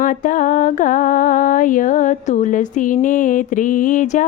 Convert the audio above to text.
માતા ગાય, તુલસીને ત્રીજા.